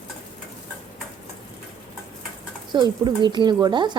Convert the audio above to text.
so ఇప్పుడు వీటిని కూడా